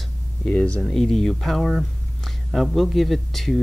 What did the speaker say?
Is an EDU power. We'll give it to